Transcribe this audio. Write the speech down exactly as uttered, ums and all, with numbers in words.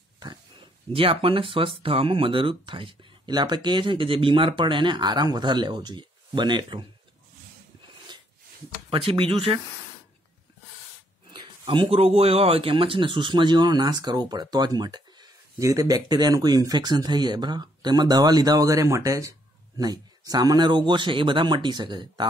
થાય, જે આપણને સ્વસ્થ થવામાં મદદરૂપ થાય છે. એટલે આપણે કહીએ છીએ કે જે બીમાર પડે એને આરામ વધારે લેવો જોઈએ બને એટલો. પછી બીજું છે, અમુક રોગો એવા હોય કે એમાં છે ને સૂક્ષ્મજીવોનો નાશ કરવો પડે તો જ મટે. જે રીતે બેક્ટેરિયાનું કોઈ ઇન્ફેક્શન થઈ જાય, બરાબર, તો એમાં દવા લીધા વગર એ મટે જ નહીં. સામાન્ય રોગો છે એ બધા મટી શકે છે.